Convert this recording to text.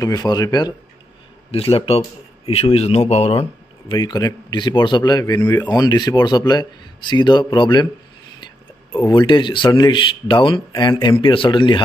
To me for repair. This laptop issue is no power on. We connect DC power supply. When we on DC power supply, see the problem. Voltage suddenly down and ampere suddenly high.